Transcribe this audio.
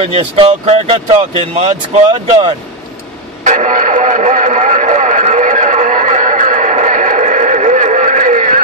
And your skullcracker talking, Mod Squad gone.